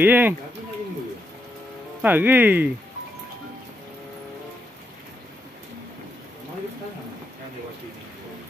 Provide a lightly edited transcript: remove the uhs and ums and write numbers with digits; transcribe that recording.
Mari.